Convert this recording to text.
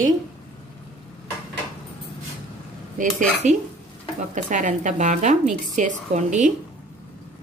వేసేసి ఒక్కసారి అంతా బాగా మిక్స్ చేసుకోండి.